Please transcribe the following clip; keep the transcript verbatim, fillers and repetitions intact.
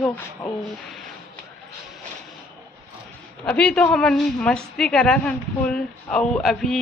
हो। अभी तो हमन मस्ती करत हन फुल। और अभी।